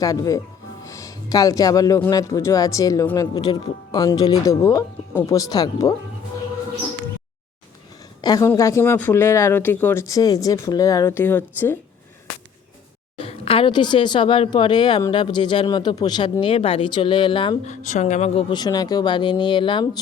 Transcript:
কাটবে। কালকে আবার লোকনাথ পুজো আছে, লোকনাথ পুজোর অঞ্জলি দেবো, উপোস থাকবো। এখন কাকিমা ফুলের আরতি করছে, এই যে ফুলের আরতি হচ্ছে। আরতি শেষ হবার পরে আমরা যে যার মতো প্রসাদ নিয়ে বাড়ি চলে এলাম। সঙ্গে আমার গোপুসোনাকেও বাড়ি নিয়ে এলাম।